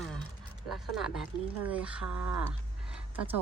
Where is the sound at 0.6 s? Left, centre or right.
Centre.